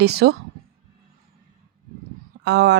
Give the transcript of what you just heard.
দিছোঁ। আৰু।